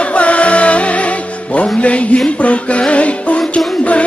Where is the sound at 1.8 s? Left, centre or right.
Left.